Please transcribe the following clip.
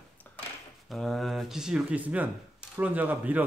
깃이 이렇게 있으면 plunger가 밀어.